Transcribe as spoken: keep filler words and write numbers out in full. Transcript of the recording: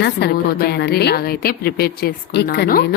సరిపోతుందండి. లాగైతే ప్రిపేర్ చేసుకున్నాను. నేను.